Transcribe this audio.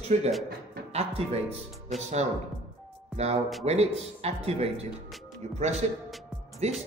Trigger activates the sound. Now, when it's activated, you press it. This